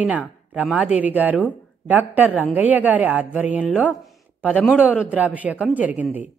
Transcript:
రమాదేవి గారు, డాక్టర్ రంగయ్య గారి ఆధ్వర్యంలో 13వ రుద్రాభిషేకం జరిగింది.